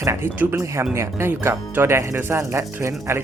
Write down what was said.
ขณะที่จูดเบลลิงแฮมเนี่ยนั่งอยู่กับจอร์แดนเฮนเดอร์สันและเทรนต์อเล็ก